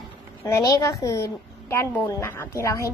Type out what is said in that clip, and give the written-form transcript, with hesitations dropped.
และนี่ก็คือด้านบนนะครับ ที่เราให้